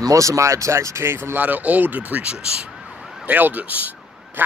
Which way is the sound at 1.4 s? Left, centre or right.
Right.